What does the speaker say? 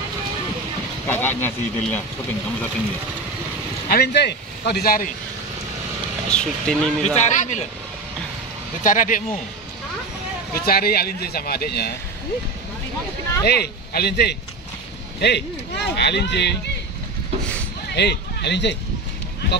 Kakaknya si Delina, syuting, kamu syuting dia. Alince, kau dicari. Syuting ini. Dicari ini loh. Dicari adikmu. Dicari Alince sama adiknya. Hei, Alince. Hei, Alince. Hei, Alince. Kau